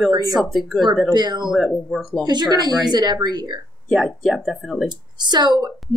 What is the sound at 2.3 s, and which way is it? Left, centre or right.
Speech, right.